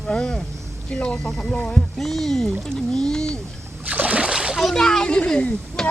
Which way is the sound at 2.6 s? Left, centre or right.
Centre.